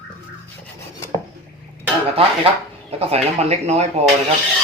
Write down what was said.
ตั้งกระทะนะครับ แล้วก็ใส่น้ำมันเล็กน้อยพอนะครับ